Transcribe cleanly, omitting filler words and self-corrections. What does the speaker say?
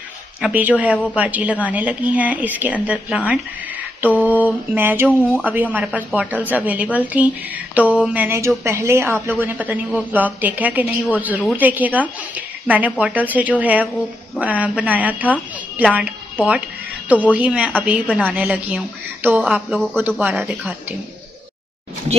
अभी जो है वो बाजी लगाने लगी हैं इसके अंदर प्लांट। तो मैं जो हूँ अभी हमारे पास बॉटल्स अवेलेबल थी, तो मैंने जो पहले आप लोगों ने पता नहीं वो व्लॉग देखा है कि नहीं, वो ज़रूर देखेगा। मैंने बॉटल से जो है वो बनाया था प्लांट पॉट, तो वही मैं अभी बनाने लगी हूँ, तो आप लोगों को दोबारा दिखाती हूँ। जी।